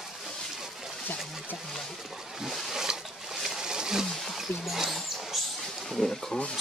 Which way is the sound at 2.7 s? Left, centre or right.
Centre.